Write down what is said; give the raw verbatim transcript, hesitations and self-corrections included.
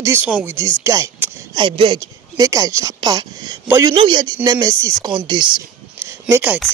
This one with this guy, I beg, make I japa. But you know where the nemesis come dey so. Make I.